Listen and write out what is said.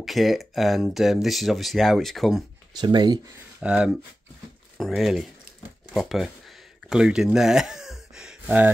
Kit, and this is obviously how it's come to me. Really proper glued in there.